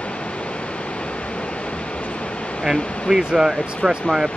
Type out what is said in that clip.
And please express my